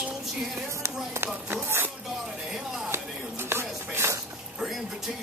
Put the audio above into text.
She had every right to throw her daughter the hell out of there for trespass. Her invitation.